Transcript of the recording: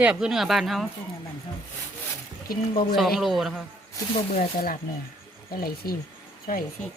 ซ่บคือเนื้อบ้านเฮา คือเนื้อบ้านเฮา กินบ่เบื่อ 2 โลนะคะ กินบ่เบื่อแต่ลาบเนื้อแต่ไหลซี่ช่อยซี่